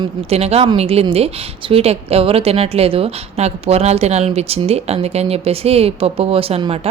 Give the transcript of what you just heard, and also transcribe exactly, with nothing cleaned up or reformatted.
తినగా మిగిలింది. స్వీట్ ఎవరు తినట్లేదు, నాకు పూర్ణాలు తినాలనిపించింది, అందుకని చెప్పేసి పప్పు పోసా అనమాట.